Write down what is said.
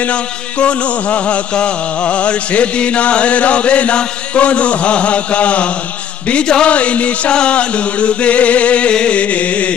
না কোনো হাহাকার, সেদিন আর রবে না কোনো হাহাকার, বিজয় নিশান উড়বে।